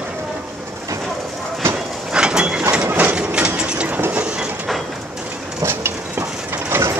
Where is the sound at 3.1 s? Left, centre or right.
Centre.